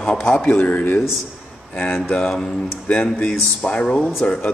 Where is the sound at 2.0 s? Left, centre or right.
Centre.